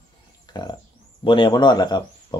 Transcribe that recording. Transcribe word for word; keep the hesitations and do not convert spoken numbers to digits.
ครับบ่แน่บ่นอนล่ะครับ